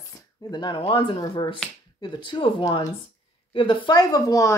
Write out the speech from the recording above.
We have the Nine of Wands in reverse. We have the Two of Wands. We have the Five of Wands.